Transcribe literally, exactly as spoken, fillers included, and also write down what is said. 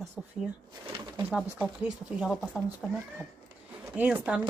Da Sofia. A gente vai buscar o Christopher e já vou passar no supermercado. Enzo tá no